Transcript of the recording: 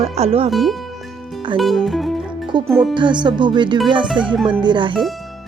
आलो आम्ही आणि खूप मोठं असं भव्य दिव्य असं हे मंदिर आहे.